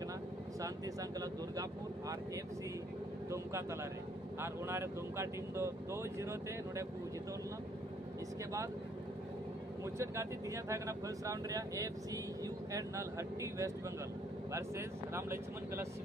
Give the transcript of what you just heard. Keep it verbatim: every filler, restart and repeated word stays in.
शांति संघ क्लब दुर्गापुर और एफसी दुमका तलारे और ओनारे दुमका टीम दो दो जीरो ते नोडे को जीतौ लेना। इसके बाद मुचाद गाती तिया था कना फर्स्ट राउंड रे F C U N Nalhati West Bengal versus Ram Lakshman club.